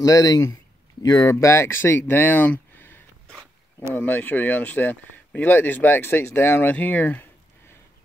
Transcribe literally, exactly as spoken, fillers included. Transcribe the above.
Letting your back seat down, I wanna make sure you understand. When you let these back seats down right here,